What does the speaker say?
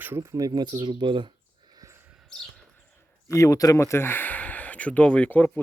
Шурупами, як ми це зробили. І отримати чудовий корпус.